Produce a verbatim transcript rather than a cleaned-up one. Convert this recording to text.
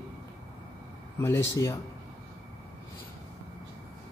Malaysia.